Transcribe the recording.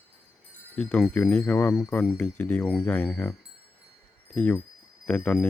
ที่ตรงจุดนี้ครับว่าเมื่อก่อนเป็นเจดีย์องค์ใหญ่นะครับ ที่อยู่แต่ตอนนี้